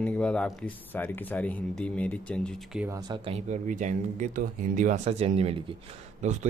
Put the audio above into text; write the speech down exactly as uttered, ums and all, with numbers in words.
के बाद आपकी सारी की सारी हिंदी मेरी चेंज हो चुकी है भाषा। कहीं पर भी जाएंगे तो हिंदी भाषा चेंज मिलेगी दोस्तों।